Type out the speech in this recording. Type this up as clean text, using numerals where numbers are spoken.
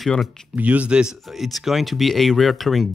If you want to use this, it's going to be a recurring